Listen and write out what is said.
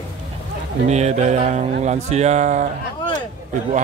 Ini ada yang lansia, Ibu.